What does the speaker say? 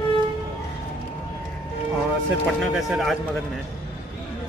Sir Patna का sir आज मगध में है।